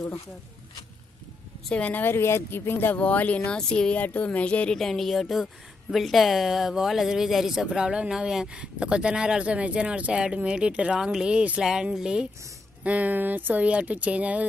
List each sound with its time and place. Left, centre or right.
1.9 s speech: left
3.0 s a woman's voice: left
4.7 s a woman's voice: centre
12.8 s speech: right